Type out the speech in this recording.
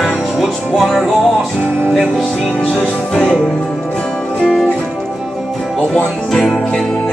What's won or lost never seems as fair. But one thing can